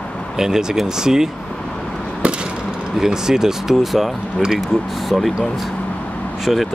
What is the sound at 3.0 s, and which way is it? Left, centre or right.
Speech, centre.